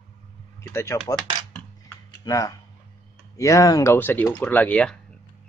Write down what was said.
Kita copot. Nah, ya nggak usah diukur lagi ya.